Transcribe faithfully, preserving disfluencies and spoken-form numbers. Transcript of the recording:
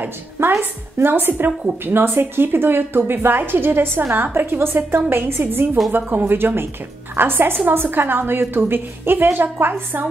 Mas não se preocupe, nossa equipe do YouTube vai te direcionar para que você também se desenvolva como videomaker. Acesse o nosso canal no YouTube e veja quais são